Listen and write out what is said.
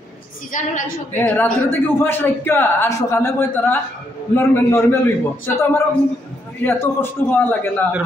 হ্যাঁ, রাত্রে থেকে উপাস রাখা আর সকালে কয় তারা নর্মাল হইব, সে তো আমার এত কষ্ট হওয়া লাগে না।